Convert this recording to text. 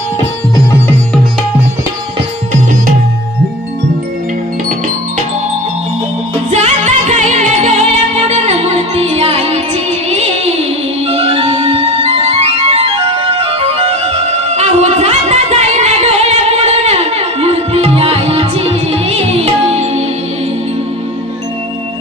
जाता जाईना डोळ्यापुढून मूर्ती आईची, अहो जाता जाईना डोळ्यापुढून मूर्ती आईची.